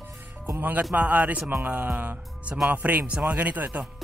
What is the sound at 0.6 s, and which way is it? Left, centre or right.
Speech, right.